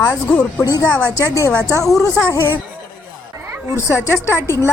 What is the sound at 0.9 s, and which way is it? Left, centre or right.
Speech, centre.